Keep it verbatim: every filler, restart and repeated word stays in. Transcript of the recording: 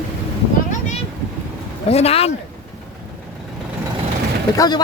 บอกแล้วเนี่ย ไปนาน ไปเข้าจะ